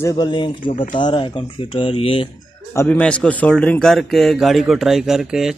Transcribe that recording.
Link जो बता रहा है कंप्यूटर, ये अभी मैं इसको सोल्डरिंग करके गाड़ी को ट्राई करके।